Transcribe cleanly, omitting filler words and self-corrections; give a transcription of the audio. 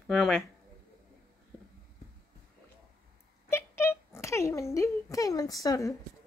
มาไหม ใครมันดื้อใครมันซน